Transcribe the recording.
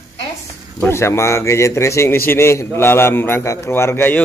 Bersama Gadget Racing di sini dalam rangka keluarga yuk.